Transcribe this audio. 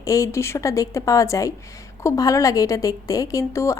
এই দৃশ্যটা দেখতে পাওয়া যায়। খুব ভালো লাগে এটা দেখতে। কিন্তু।